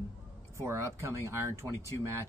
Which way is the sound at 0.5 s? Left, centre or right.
Right.